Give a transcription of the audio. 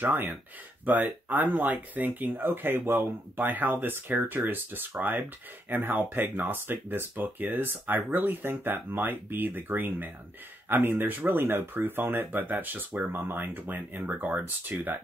Giant. But I'm like thinking, okay, well, by how this character is described and how Pegnostic this book is, I really think that might be the Green Man. I mean, there's really no proof on it, but that's just where my mind went in regards to that.